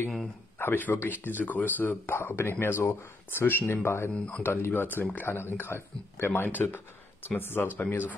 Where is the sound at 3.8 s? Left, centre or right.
Left.